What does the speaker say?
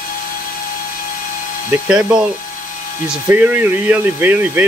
The cable is very, really very, very